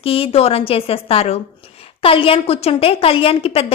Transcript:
దూరం చేసేస్తారు. కళ్యాణ్ కూర్చుంటే కళ్యాణ్కి పెద్ద